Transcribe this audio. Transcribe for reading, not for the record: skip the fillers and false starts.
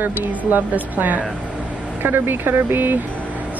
Bees love this plant. Yeah. Cutter bee, cutter bee.